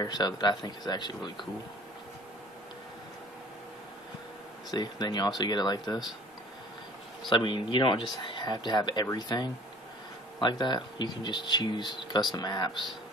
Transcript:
So that I think is actually really cool. See, then you also get it like this. So I mean, you don't just have to have everything like that. You can just choose custom apps.